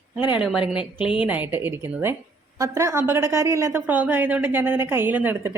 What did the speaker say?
അങ്ങനെയാണ് ഇവന്മാരിങ്ങനെ ക്ലീൻ ആയിട്ട് ഇരിക്കുന്നത്. അത്ര അപകടകാരിയല്ലാത്ത ഫ്രോഗ് ആയതുകൊണ്ട് ഞാനതിനെ കയ്യിലൊന്നും എടുത്തിട്ട്.